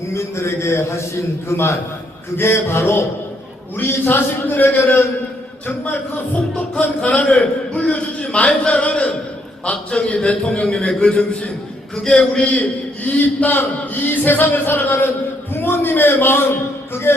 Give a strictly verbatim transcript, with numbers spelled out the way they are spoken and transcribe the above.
국민들에게 하신 그 말, 그게 바로 우리 자식들에게는 정말 그 혹독한 가난을 물려주지 말자라는 박정희 대통령님의 그 정신, 그게 우리 이 땅, 이 세상을 살아가는 부모님의 마음, 그게.